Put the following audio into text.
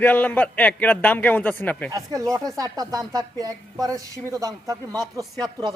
Serial number 1, এটার দাম কেমন চাচ্ছেন আপনি? আজকে লটে চারটার দাম থাকবে একবারে সীমিত দাম থাকবে মাত্র 76,000।